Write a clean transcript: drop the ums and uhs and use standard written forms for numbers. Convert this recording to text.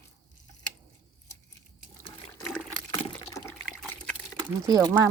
ที่ออกมา